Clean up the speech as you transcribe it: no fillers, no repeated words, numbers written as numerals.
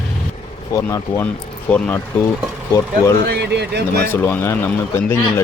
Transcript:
401, 402, 412 இந்த மாதிரி சொல்லுவாங்க. நம்ம இப்போ எந்த இன்ஜினில்?